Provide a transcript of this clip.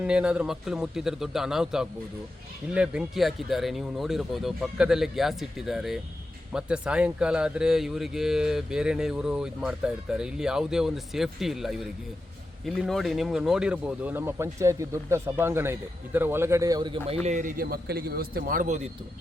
ಏನಾದರೂ ಮಕ್ಕಳು ಮುಟ್ಟಿದರೆ ದೊಡ್ಡ ಅನಾಹುತ ಆಗ್ಬೋದು. ಇಲ್ಲೇ ಬೆಂಕಿ ಹಾಕಿದ್ದಾರೆ, ನೀವು ನೋಡಿರ್ಬೋದು. ಪಕ್ಕದಲ್ಲೇ ಗ್ಯಾಸ್ ಇಟ್ಟಿದ್ದಾರೆ. ಮತ್ತು ಸಾಯಂಕಾಲ ಆದರೆ ಇವರಿಗೆ ಬೇರೆಯೇ ಇವರು ಇದು ಮಾಡ್ತಾ ಇರ್ತಾರೆ. ಇಲ್ಲಿ ಯಾವುದೇ ಒಂದು ಸೇಫ್ಟಿ ಇಲ್ಲ ಇವರಿಗೆ. ಇಲ್ಲಿ ನೋಡಿ, ನಿಮ್ಗೆ ನೋಡಿರ್ಬೋದು, ನಮ್ಮ ಪಂಚಾಯತಿ ದೊಡ್ಡ ಸಭಾಂಗಣ ಇದೆ. ಇದರ ಒಳಗಡೆ ಅವರಿಗೆ ಮಹಿಳೆಯರಿಗೆ, ಮಕ್ಕಳಿಗೆ ವ್ಯವಸ್ಥೆ ಮಾಡ್ಬೋದಿತ್ತು.